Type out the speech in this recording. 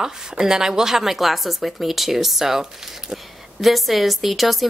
And then I will have my glasses with me too, so this is the Josie